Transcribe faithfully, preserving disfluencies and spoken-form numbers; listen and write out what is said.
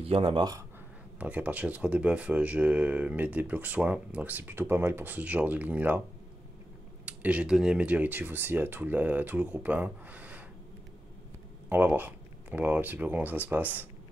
Y en a marre. Donc à partir de trois debuffs, je mets des blocs soins. Donc c'est plutôt pas mal pour ce genre de ligne là. Et j'ai donné mes directives aussi à tout, la, à tout le groupe un. On va voir. On va voir un petit peu comment ça se passe.